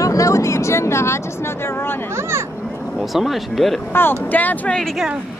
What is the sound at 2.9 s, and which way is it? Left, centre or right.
Speech, centre.